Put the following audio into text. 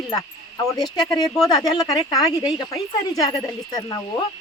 ಇಲ್ಲ. ಅವ್ರದ್ದು ಎಷ್ಟು ಎಕರೆ ಇರ್ಬೋದು, ಅದೆಲ್ಲ ಕರೆಕ್ಟ್ ಆಗಿದೆ. ಈಗ ಪೈಸಾರಿ ಜಾಗದಲ್ಲಿ ಸರ್ ನಾವು.